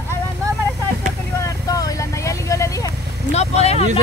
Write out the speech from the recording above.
A la Norma le estaba diciendo que le iba a dar todo y la Nayeli yo le dije, no podés hablar.